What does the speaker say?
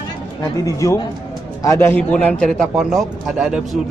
Nanti di Zoom ada himpunan cerita pondok, ada Adab.